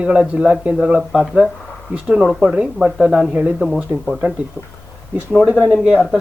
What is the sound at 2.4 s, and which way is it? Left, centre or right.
Speech, centre.